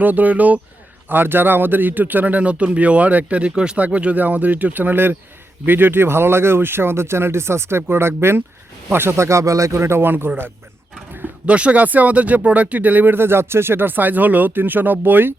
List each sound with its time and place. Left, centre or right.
0.0 s speech: right
1.1 s speech: right
11.4 s speech: right